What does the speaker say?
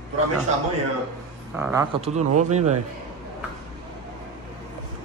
Provavelmente amanhã. Caraca, tudo novo, hein, velho.